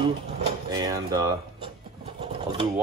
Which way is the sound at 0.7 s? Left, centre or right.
Centre.